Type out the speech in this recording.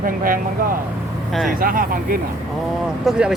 แพงๆมันก็ 4-5,000ขึ้นอ่ะ อ๋อ ก็คือเอาไป